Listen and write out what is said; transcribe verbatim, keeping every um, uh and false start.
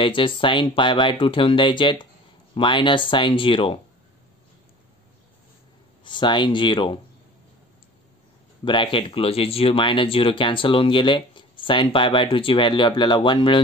द्यायचे sine pi by two ठेवून द्यायचे आहेत minus sine zero sine zero bracket close. हे zero minus zero cancel होऊन गेले. Sine pi by टूची value आपल्याला वन मिळून.